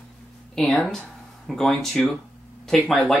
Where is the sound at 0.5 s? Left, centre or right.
Centre.